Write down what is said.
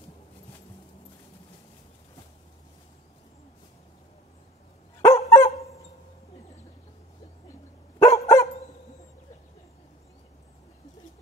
(no speech)